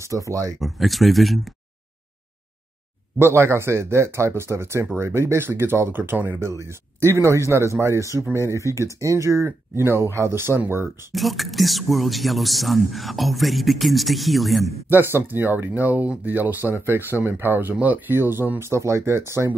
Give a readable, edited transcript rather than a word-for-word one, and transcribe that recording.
Stuff like X-ray vision. But like I said, that type of stuff is temporary. But he basically gets all the Kryptonian abilities. Even though he's not as mighty as Superman, if he gets injured, you know how the sun works. Look, this world's yellow sun already begins to heal him. That's something you already know. The yellow sun affects him, empowers him up, heals him, stuff like that. Same